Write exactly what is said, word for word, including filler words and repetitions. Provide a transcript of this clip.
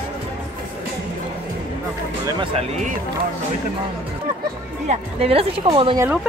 No, el problema es salir. No, no, ahorita no. Mira, le hubieras hecho como Doña Lupe.